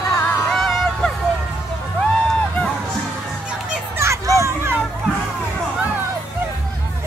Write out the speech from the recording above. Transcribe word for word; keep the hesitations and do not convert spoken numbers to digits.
You missed that.